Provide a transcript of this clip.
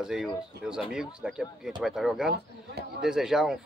Aí os meus amigos, daqui a pouquinho a gente vai estar jogando e desejar um